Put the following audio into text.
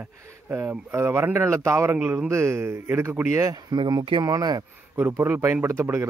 வறண்ட நில தாவரங்களிலிருந்து எடுக்கக்கூடிய மிக முக்கியமான ஒரு பொருள் பயன்படுத்தப்படுகிறது.